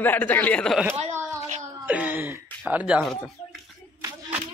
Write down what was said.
Bat चक लिया तो। हट जा फिर तो।